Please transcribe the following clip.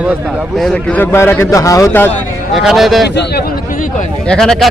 অবস্থা। এই যে কৃষক ভাইরা কিন্তু হাহুতাশ এখানে। এখানে।